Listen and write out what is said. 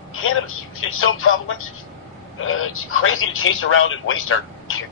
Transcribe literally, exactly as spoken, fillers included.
Cannabis use, it's so prevalent. Uh, it's crazy to chase around and waste our